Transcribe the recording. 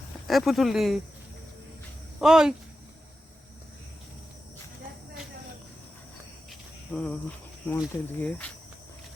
এ পুতুলি, ওই মধ্যে দিয়ে।